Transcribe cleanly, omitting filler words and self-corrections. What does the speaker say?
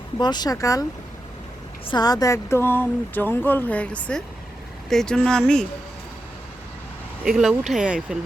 বর্ষাকাল, ছাদ একদম জঙ্গল হয়ে গেছে, তো এই জন্য আমি এগুলা উঠাই আই ফেলব।